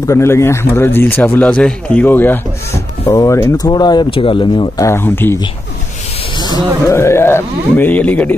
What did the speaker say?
करने लगे हैं, मतलब झील सैफुल्ला से। ठीक हो गया। और इन्हें थोड़ा जिहा पीछे कर लेने, हूँ ठीक है। मेरी वाली गड्डी।